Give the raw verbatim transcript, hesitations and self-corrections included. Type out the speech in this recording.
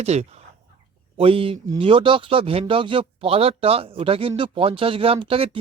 আছে, ওই নিওডক্স বা ভেন্ডক্স যে পাউডারটা, ওটা কিন্তু পঞ্চাশ গ্রামটাকে।